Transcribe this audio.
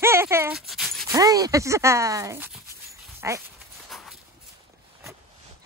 はい、いらっしゃい。はい。